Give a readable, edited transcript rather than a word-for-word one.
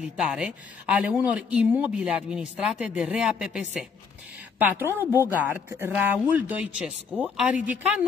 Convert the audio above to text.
Militare ale unor imobile administrate de RAPPS. Patronul Bogart, Raul Doicescu, a ridicat